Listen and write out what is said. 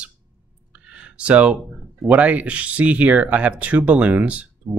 So what I see here, I have two balloons.